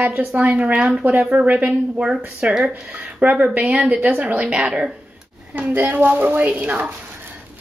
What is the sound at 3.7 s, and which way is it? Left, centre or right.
A woman's voice, right.